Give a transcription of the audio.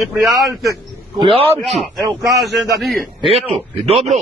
Prijavite. Prijavit ću. Ja, evo kažem da nije. Eto, i dobro.